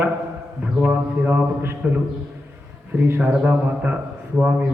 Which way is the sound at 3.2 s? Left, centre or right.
Centre.